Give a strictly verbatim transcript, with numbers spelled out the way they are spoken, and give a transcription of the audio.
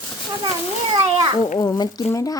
ถ้าแบบนี้อะไรอ่ะ โอ้โอ้มันกินไม่ได้